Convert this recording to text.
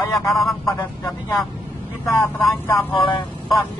Karena memang pada sejatinya kita terancam oleh plastik.